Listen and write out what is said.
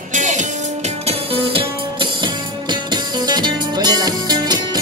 Bolehlah.